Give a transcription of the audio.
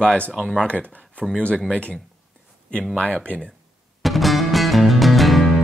Device on the market for music making, in my opinion.